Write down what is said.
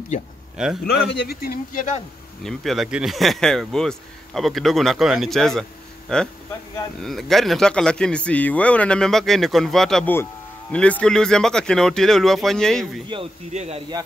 Mpya. Eh? Unaona venye viti ni mpya ndani? Ni mpya lakini boss, hapo kidogo unakaa unanicheza. Eh? Utaki gari? Gari nataka lakini si wewe unaniambia mpaka hii ni convertible. Nilisikia uliuzia mpaka kina Otile uliwafanyia hivi. Nimeuzia Otile gari yako.